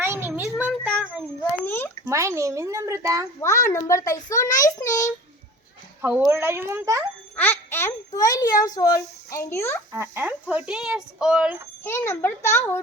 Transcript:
My name is Mamta and your name? My name is Namrata. Wow, Namrata is so nice name. How old are you, Mamta? I am 12 years old. And you? I am 13 years old. Hey Namrata, what